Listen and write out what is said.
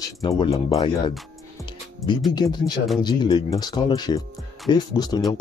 Na walang bayad. Bibigyan rin siya ng G League ng scholarship if gusto niyang.